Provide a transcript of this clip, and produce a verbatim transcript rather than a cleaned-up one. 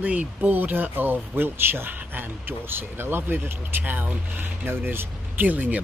The border of Wiltshire and Dorset, in a lovely little town known as Gillingham.